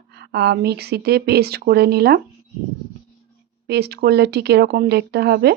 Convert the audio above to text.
মিক্সিতে পেস্ট করে নিলাম। পেস্ট করলে ঠিক এরকম দেখতে হবে।